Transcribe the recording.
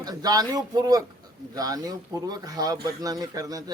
जाणीवपूर्वक हा बदनामी करण्याचा.